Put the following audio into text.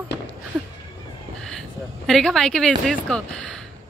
रेखा पाई के भेज दे इसको।